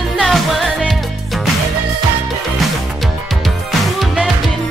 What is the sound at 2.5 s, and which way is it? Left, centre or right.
Music, centre.